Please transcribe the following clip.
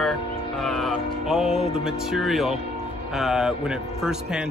All the material when it first panned.